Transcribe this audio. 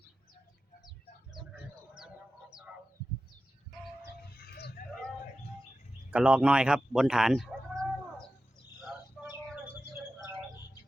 กระรอกน้อยครับ บนฐาน